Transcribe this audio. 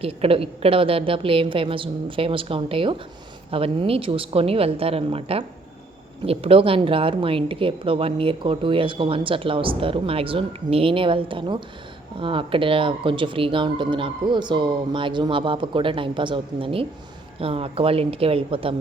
ఇక్కడ దరిదాపులో ఏం ఫేమస్గా ఉంటాయో అవన్నీ చూసుకొని వెళ్తారనమాట. ఎప్పుడో కానీ రారు మా ఇంటికి, ఎప్పుడో 1 ఇయర్కో 2 ఇయర్స్కో వన్స్ అట్లా వస్తారు. మ్యాక్సిమం నేనే వెళ్తాను. అక్కడ కొంచెం ఫ్రీగా ఉంటుంది నాకు. సో మ్యాక్సిమం మా పాపకు కూడా టైంపాస్ అవుతుందని అక్క వాళ్ళ ఇంటికే వెళ్ళిపోతాం.